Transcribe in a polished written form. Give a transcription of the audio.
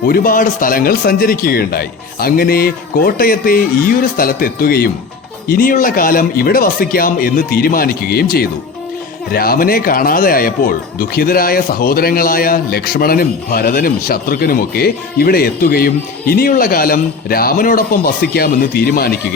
ഒരുപാട് സ്ഥലങ്ങൾ സഞ്ചരിക്കുകയുണ്ടായി. അങ്ങനെ കോട്ടയത്തെ ഈയൊരു സ്ഥലത്തെത്തുകയും ഇനിയുള്ള കാലം ഇവിടെ വസിക്കാം എന്ന് തീരുമാനിക്കുകയും ചെയ്തു. രാമനെ കാണാതെയായപ്പോൾ ദുഃഖിതരായ സഹോദരങ്ങളായ ലക്ഷ്മണനും ഭരതനും ശത്രുഘ്നുമൊക്കെ ഇവിടെ എത്തുകയും ഇനിയുള്ള കാലം രാമനോടൊപ്പം വസിക്കാമെന്ന് തീരുമാനിക്കുകയും.